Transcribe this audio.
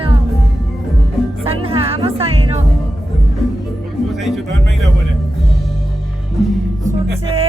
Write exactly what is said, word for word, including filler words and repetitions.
สรรหามาใส่เนาะ กูใส่ชุดนอนไม่แล้วบ่เนี่ย สุดเซ